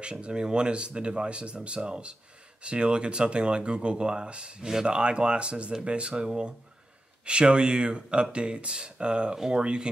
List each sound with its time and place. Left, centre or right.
0.0 s speech: right